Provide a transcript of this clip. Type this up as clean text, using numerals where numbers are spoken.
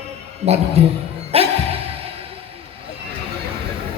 বাদিক দিয়ে এক।